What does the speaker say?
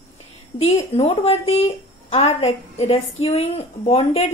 The noteworthy are rescuing bonded